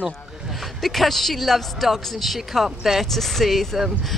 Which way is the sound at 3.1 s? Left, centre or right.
Centre.